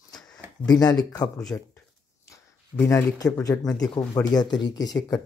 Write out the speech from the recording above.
बिना लिखा प्रोजेक्ट, बिना लिखे प्रोजेक्ट में देखो बढ़िया तरीके से।